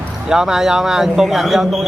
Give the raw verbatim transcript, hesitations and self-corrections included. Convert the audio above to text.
ยาวมายาวมาตรงอย่างเดียวตรง